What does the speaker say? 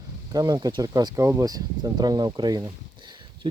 Кам'янка, Черкаська область, Центральна Україна. Цю